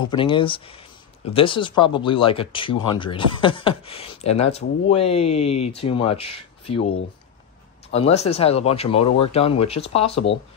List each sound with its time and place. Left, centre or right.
0.0 s speech: centre
7.9 s speech: centre